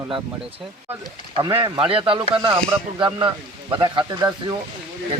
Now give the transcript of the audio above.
લાભ મળે છે. અમે માળિયા તાલુકાના અમરાપુર ગામના બધા ખાતેદારશ્રીઓ કે